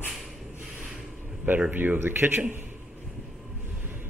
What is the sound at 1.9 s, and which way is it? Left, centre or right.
Speech, right.